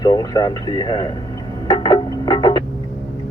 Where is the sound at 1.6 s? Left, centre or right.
Centre.